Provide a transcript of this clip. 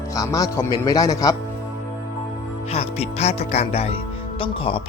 สามารถคอมเมนต์ไว้ได้นะครับ หากผิดพลาดประการใดต้องขออภัย